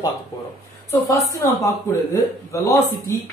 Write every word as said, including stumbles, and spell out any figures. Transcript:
பார்க்க போறோம். So first நான் பார்க்கக்கூடியது வெலாசிட்டி.